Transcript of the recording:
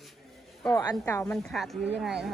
ก็อันเก่ามันขาดหรือยังไงนะคะ